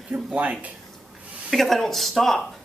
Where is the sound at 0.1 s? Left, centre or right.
Right.